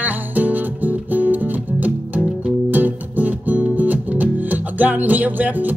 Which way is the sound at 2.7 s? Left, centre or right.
Right.